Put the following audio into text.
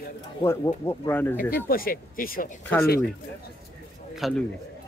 What brand is this? Pochette, t-shirt. Kalui. Kalui.